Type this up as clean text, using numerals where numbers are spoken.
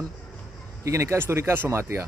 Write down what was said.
και γενικά ιστορικά σωματεία.